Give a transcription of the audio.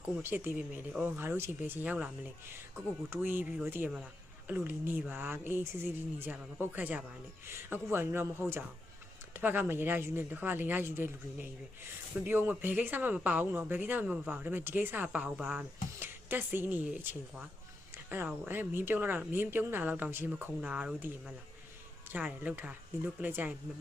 ကိုမဖြစ်သေးပေမဲ့လေအော်ငါတို့ချိန်ဘယ်ချိန်ရောက်လာမလဲကိုကိုကိုတွေးပြီးတော့သိရမလားအဲ့လိုလေးနေပါအေးအေးဆေးဆေးလေးနေကြပါမပုတ်ခတ်ကြပါနဲ့။အခုကတော့မဟုတ်ကြအောင်တစ်ဖက်ကမရရယူနေတစ်ဖက်ကလင်ရယူတဲ့လူတွေနဲ့ကြီးပဲမပြောမဘယ်ကိစ္စမှမပါဘူးနော်ဘယ်ကိစ္စမှမပါဘူးဒါပေမဲ့ဒီကိစ္စကပါအောင်ပါကက်စီးနေတဲ့အချိန်ကွာအဲ့ဒါကိုအဲမင်းပြုံးတော့မင်းပြုံးတာတော့တောင်ရင်မခုန်တာတို့သိရမလားရတယ်လှုပ်ထားနင်တို့ကလည်းကြရင်။